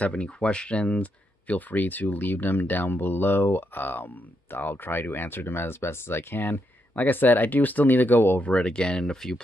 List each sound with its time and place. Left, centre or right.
0.0 s speech: centre